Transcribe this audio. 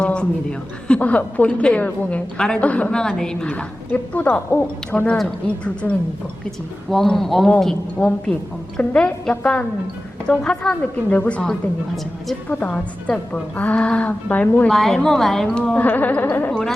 제품이래요. 본캐 열공해. 말해도 민망한 name이다. 예쁘다. 저는 예쁘죠? 이 둘 중엔 이거. 그치? Warm pick. Warm pick. Warm pick. 근데 약간 좀 화사한 느낌 내고 싶을 땐 이거. 맞아. 예쁘다. 진짜 예뻐요. 아, 말모의 말모 말모. 보라.